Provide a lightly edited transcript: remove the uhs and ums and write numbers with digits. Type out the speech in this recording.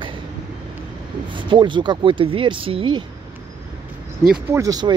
В пользу какой-то версии, не в пользу своей.